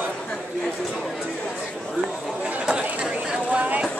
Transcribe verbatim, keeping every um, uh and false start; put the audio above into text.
You know why?